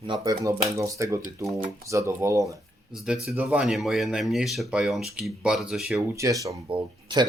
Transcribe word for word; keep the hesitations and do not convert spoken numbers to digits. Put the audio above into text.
Na pewno będą z tego tytułu zadowolone. Zdecydowanie moje najmniejsze pajączki bardzo się ucieszą, bo teraz